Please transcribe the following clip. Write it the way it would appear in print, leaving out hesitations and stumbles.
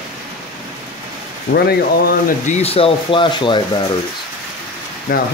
Running on D-cell flashlight batteries. Now,